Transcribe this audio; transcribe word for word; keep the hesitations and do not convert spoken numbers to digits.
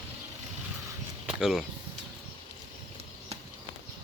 Gel oğlum.